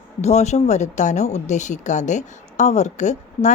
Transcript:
ദോഷം വരുത്താനോ ഉദ്ദേശിക്കാതെ അവർക്ക്.